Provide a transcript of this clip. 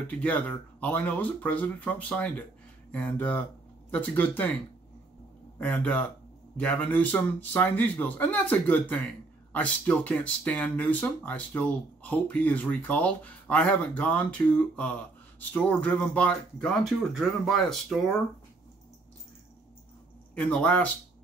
Together. All I know is that President Trump signed it, and that's a good thing. And Gavin Newsom signed these bills, and that's a good thing. I still can't stand Newsom. I still hope he is recalled. I haven't gone to a store, gone to or driven by a store in the last